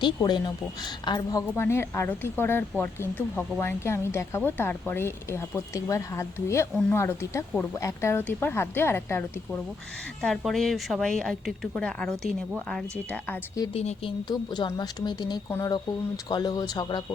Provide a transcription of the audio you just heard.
করে নেব। আর ভগবানের আরতি করার পর কিন্তু ভগবানকে আমি দেখাবো, তারপরে প্রত্যেকবার হাত ধুয়ে অন্য আরতিটা করব। একটা আরতির পর হাত ধুয়ে আর একটা আরতি করব। তারপরে সবাই একটু একটু করে আরতি নেব। আর যেটা আজকের দিনে কিন্তু জন্মাষ্টমীর দিনে কোনো রকম কলহ ঝগড়া।